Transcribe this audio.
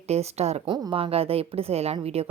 டேஸ்ட்டாக இருக்கும். வாங்க அதை எப்படி செய்யலான்னு வீடியோ.